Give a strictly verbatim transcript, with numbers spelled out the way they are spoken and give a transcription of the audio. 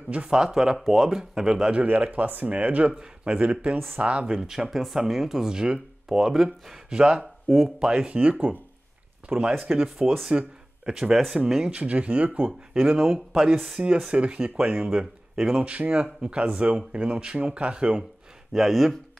De fato era pobre, na verdade ele era classe média, mas ele pensava, ele tinha pensamentos de pobre. Já o pai rico, por mais que ele fosse, tivesse mente de rico, ele não parecia ser rico ainda. Ele não tinha um casão, ele não tinha um carrão. E aí,